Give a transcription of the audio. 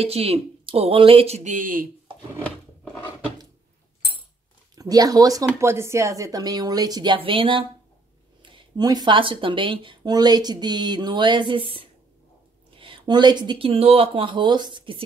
Leite, ou leite de arroz, como pode ser fazer também um leite de avena, muito fácil também, um leite de noezes, um leite de quinoa com arroz, que se